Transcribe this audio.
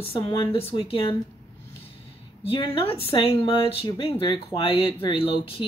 Someone this weekend. You're not saying much. You're being very quiet, very low key.